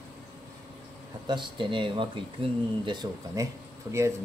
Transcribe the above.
果たしてね、うまくいくんでしょうかね。とりあえず。